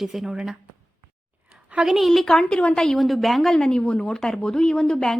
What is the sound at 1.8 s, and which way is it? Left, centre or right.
Speech, centre.